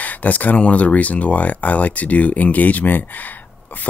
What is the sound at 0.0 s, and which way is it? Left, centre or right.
Speech, left.